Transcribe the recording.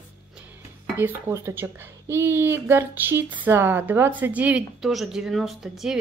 Без косточек. И горчица 29, тоже 99.